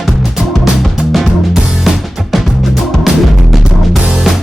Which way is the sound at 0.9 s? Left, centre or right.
Centre.